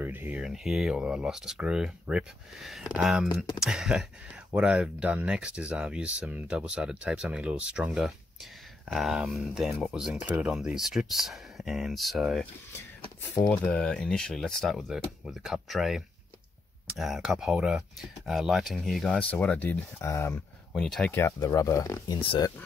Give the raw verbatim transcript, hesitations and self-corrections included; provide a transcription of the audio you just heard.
Here and here, although I lost a screw, rip. Um, what I've done next is I've used some double-sided tape, something a little stronger um, than what was included on these strips. And so for the initially, let's start with the with the cup tray, uh, cup holder, uh, lighting here, guys. So what I did, um, when you take out the rubber insert,